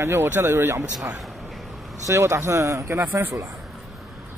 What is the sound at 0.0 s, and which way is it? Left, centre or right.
Speech, right.